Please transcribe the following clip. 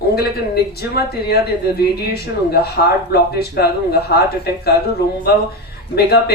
உங்களுக்கு நிஜமா தெரியாது, இந்த ரேடியேஷன் உங்க ஹார்ட் பிளாக்கேஜ்க்காக, உங்க ஹார்ட் அட்டாக்காக ரொம்ப மெகா.